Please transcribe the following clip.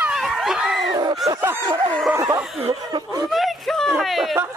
Oh my god!